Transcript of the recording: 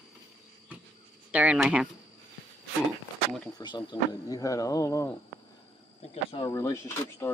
They're in my hand. I'm looking for something that you had all along. I think that's how our relationship started.